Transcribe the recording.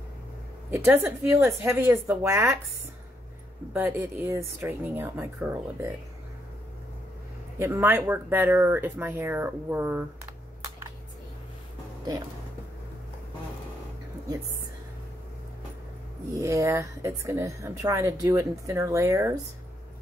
It doesn't feel as heavy as the wax, but it is straightening out my curl a bit. It might work better if my hair were damp. I'm trying to do it in thinner layers.